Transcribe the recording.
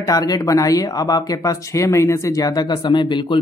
Target बनाइए। अब आपके पास 6 महीने से ज्यादा का समय बिल्कुल।